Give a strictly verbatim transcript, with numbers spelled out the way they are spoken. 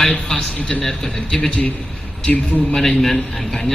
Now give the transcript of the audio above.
Fast internet connectivity to improve management and financial.